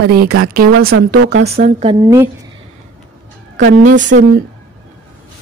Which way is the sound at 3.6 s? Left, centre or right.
Right.